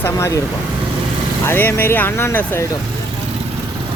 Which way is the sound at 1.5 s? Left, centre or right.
Left.